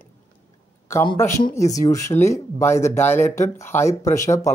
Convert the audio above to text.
Compression is usually by the dilated high-pressure